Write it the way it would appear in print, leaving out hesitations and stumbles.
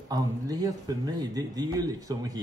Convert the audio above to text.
Andlighet för mig, det är ju liksom.